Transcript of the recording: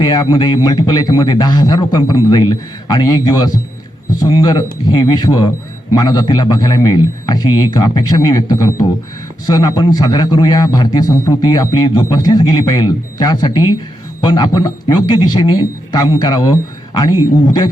यामध्ये मल्टिपल याच्यामध्ये 10,000 लोकांपर्यंत जाईल आणि एक दिवस सुंदर हे विश्व मानवजातीला बघायला मिळेल, अशी एक अपेक्षा मी व्यक्त करतो. सण आपण साजरा करूया, भारतीय संस्कृती आपली जोपासलीच गेली पाहिजे, त्यासाठी पण आपण योग्य दिशेने काम करावं आणि उद्या.